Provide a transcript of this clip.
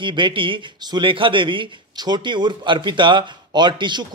की बेटी सुलेखा देवी, छोटी उर्फ अर्पिता और टिशु।